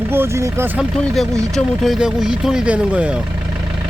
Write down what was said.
무거워지니까 3톤이 되고 2.5톤이 되고 2톤이 되는 거예요.